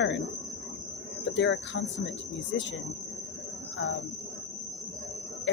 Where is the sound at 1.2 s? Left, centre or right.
Left.